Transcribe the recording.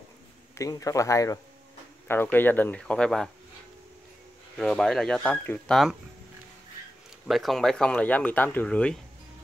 Tiếng rất là hay rồi. Karaoke gia đình thì khỏi phải bàn. R7 là giá 8,8 triệu. 7070 là giá 18,5 triệu.